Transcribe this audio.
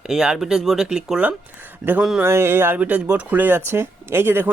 এই আরবিট্রেজ বোর্ডে ক্লিক করলাম। দেখুন এই আরবিট্রেজ বোর্ড খুলে যাচ্ছে। এই যে দেখুন।